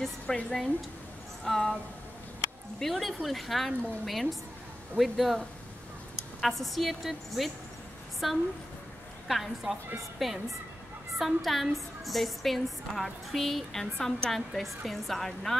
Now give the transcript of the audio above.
Just present beautiful hand movements with the associated with some kinds of spins. Sometimes the spins are 3 and sometimes the spins are 9.